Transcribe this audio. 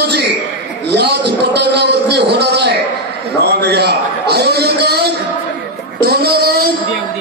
रोजी याच पटांगणावरती होणार आहे. नोंद घ्या. आयोजक आहेत, डोनर आहेत.